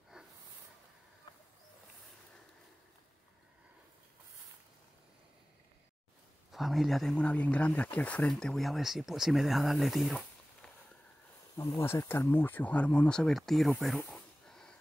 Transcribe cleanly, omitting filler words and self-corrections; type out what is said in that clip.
Familia, tengo una bien grande aquí al frente. Voy a ver si me deja darle tiro. No me voy a acercar mucho. A lo mejor no se ve el tiro, pero